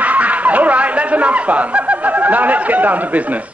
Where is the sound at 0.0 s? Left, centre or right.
Right.